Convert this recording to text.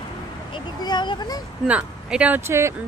এদিক দিয়ে যাওয়া যাবে না? না, এটা হচ্ছে।